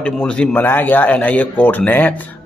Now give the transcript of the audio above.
जो मुलजिम बनाया गया NIA court ने।